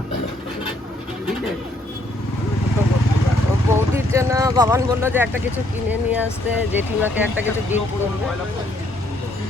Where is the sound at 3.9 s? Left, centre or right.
Centre.